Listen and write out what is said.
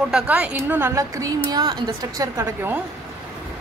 போட்டாக்கா இன்னும் நல்லா க்ரீமியாக இந்த ஸ்ட்ரக்சர் கிடைக்கும்.